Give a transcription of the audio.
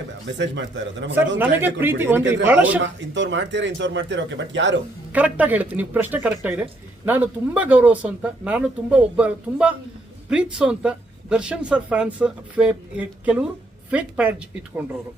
Message ಮಾಡ್ತಾ ಇರೋದು ನಮ್ಗೆ ಅದೊಂದು ಸರ್, ನನಗೆ ಪ್ರೀತಿ clarity ಕೊಟ್ಬಿಡಿ. ಯಾಕಂದ್ರೆ ಅವ್ರು ಇಂಥವ್ರು ಮಾಡ್ತೀರಾ, ಇಂಥವ್ರು ಮಾಡ್ತೀರಾ, ಓಕೆ, ಬಟ್ ಯಾರು? ಕರೆಕ್ಟಾಗಿ ಹೇಳ್ತೀನಿ, ನೀವು ಪ್ರಶ್ನೆ ಕರೆಕ್ಟ್ ಆಗಿದೆ. ನಾನು ತುಂಬಾ ಗೌರವಿಸುವಂತ, ನಾನು ತುಂಬಾ ಒಬ್ಬ ತುಂಬಾ ಪ್ರೀತಿಸುವಂತ ದರ್ಶನ್ ಸರ್ ಫ್ಯಾನ್ಸ್ ಕೆಲವರು ಫೇಕ್ ಪ್ಯಾಜ್ ಇಟ್ಕೊಂಡ್ರವರು.